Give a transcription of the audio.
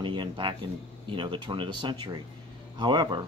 And back in, the turn of the century. However,